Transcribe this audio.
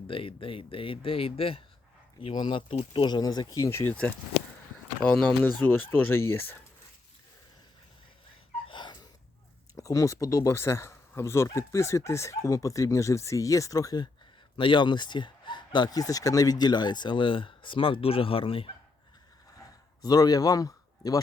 Йде, йде, йде, йде, йде. І вона тут теж не закінчується. А вона внизу ось теж є. Кому сподобався обзор, підписуйтесь. Кому потрібні живці, є трохи в наявності. Так, кісточка не відділяється, але смак дуже гарний. Здоров'я вам!